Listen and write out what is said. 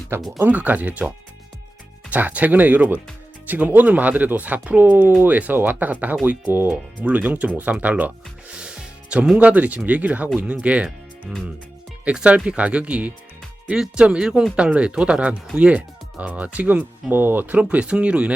있다고 언급까지 했죠. 자, 최근에 여러분 지금 오늘만 하더라도 4%에서 왔다 갔다 하고 있고, 물론 0.53달러. 전문가들이 지금 얘기를 하고 있는 게 XRP 가격이 1.10달러에 도달한 후에 지금 뭐 트럼프의 승리로 인해.